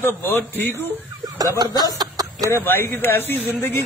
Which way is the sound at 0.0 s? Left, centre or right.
Left.